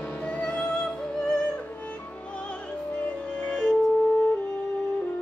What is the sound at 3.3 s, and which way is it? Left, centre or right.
Music, centre.